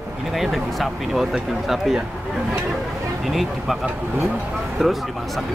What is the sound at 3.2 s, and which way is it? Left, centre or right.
Speech, centre.